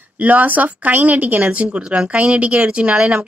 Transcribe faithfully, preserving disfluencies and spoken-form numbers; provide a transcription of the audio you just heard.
Loss of kinetic எனர்ஜின்னு கொடுத்துருக்காங்க. Kinetic எனர்ஜினாலே நமக்கு.